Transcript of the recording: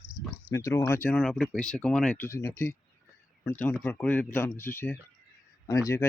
મિત્રો, આ ચેનલ આપણે પૈસા કમાવાના હેતુથી નથી, પણ તમને પ્રકૃતિ બતાવવાનો હેતુ છે. અને જે કાંઈ.